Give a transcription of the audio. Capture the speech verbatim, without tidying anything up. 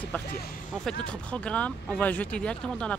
C'est parti. En fait, notre programme, on va jeter directement dans la.